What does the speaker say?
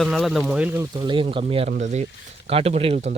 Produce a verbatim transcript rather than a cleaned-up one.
அதனால அந்த முயல்கள் தொல்லையும் கம்மியாக இருந்தது, காட்டுப்பன்றிகள் தொந்தரவு.